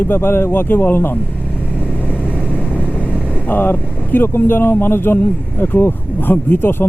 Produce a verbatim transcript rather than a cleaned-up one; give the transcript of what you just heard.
ব্যাপারে ওয়াকিবহাল নন। আর কীরকম যেন মানুষজন একটু ভীত।